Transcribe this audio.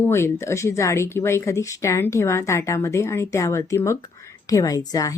होईल. तर अशी जाळी किंवा एखादी स्टँड ठेवा ताटामध्ये आणि त्यावरती मग ठेवायचं आहे.